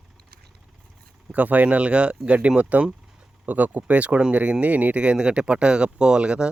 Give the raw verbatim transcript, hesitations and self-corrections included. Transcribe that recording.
ఇంకా ఫైనల్గా గడ్డి మొత్తం ఒక కుప్పేసుకోవడం జరిగింది నీట్గా, ఎందుకంటే పట్ట కప్పుకోవాలి కదా.